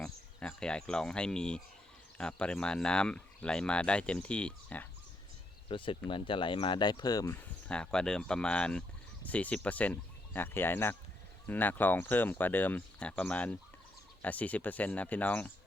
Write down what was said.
นะขยายคลองให้มี ปริมาณน้ำไหลมาได้เต็มที่นะ รู้สึกเหมือนจะไหลมาได้เพิ่มกว่าเดิมประมาณ 40%นะขยายหน้าคลองเพิ่มกว่าเดิมประมาณ 40%นะพี่น้อง